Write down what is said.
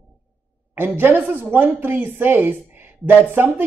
And Genesis 1:3 says that something